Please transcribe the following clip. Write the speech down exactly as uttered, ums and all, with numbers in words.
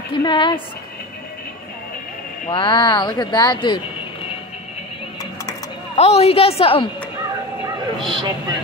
Mask. Wow, look at that dude. Oh, he got something. Something.